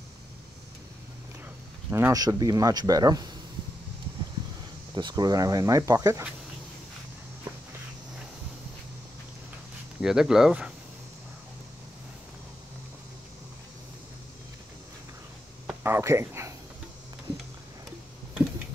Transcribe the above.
Now should be much better. Put the screwdriver in my pocket. Get a glove. Okay.